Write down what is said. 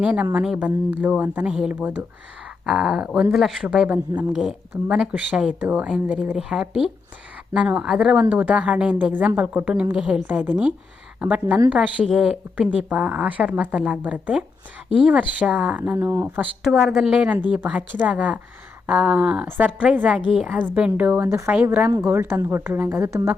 ನಮ್ಮ ಮನೆಗೆ ಬಂದ್ಲು ಅಂತಲೇ ಹೇಳ್ಬೋದು. 1 ಲಕ್ಷ ರೂಪಾಯಿ ಬಂತು ನಮಗೆ, ತುಂಬಾ ಖುಷಿಯಾಯಿತು. I am very very happy. ನಾನು ಅದರ ಒಂದು ಉದಾಹರಣೆಯಿಂದ ಎಕ್ಸಾಂಪಲ್ ಕೊಟ್ಟು ನಿಮಗೆ ಹೇಳ್ತಾ ಇದ್ದೀನಿ. ಬಟ್ ನನ್ನ ರಾಶಿಗೆ ಉಪ್ಪಿನ ದೀಪ ಆಷಾಢ ಮಾಸದಲ್ಲಿ ಬರುತ್ತೆ. ಈ ವರ್ಷ ನಾನು ಫಸ್ಟ್ ವಾರದಲ್ಲೇ ನಾನು ದೀಪ ಹಚ್ಚಿದಾಗ ಸರ್ಪ್ರೈಸ್ ಆಗಿ ಹಸ್ಬೆಂಡು ಒಂದು 5 ಗ್ರಾಮ್ ಗೋಲ್ಡ್ ತಂದು ಕೊಟ್ಟರು. ನಂಗೆ ಅದು ತುಂಬ.